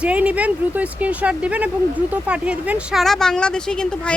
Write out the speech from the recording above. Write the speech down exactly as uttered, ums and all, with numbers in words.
যেই নেবেন দ্রুত স্ক্রিনশট দিবেন এবং দ্রুত পাঠিয়ে দিবেন। সারা বাংলাদেশে কিন্তু ভাই।